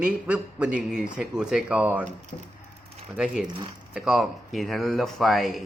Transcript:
นี่ปุ๊บมันยังใช้กูใช้กร มันก็เห็นแล้วก็เห็นทั้งรถไฟ